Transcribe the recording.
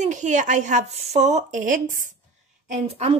Here I have 4 eggs and I'm